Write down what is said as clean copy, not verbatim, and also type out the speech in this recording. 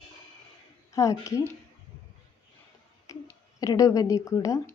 ಹಾಕಿ ಎರಡು ಬದಿ ಕೂಡ.